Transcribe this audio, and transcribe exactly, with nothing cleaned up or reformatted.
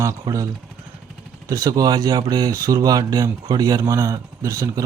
ખોડલ. દર્શકો, આજે આપણે સુરવા ડેમ ખોડિયારમાંના દર્શન કરવા.